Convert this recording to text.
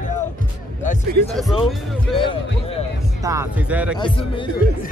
Nice to meet you, bro. Tá, vocês vieram aqui.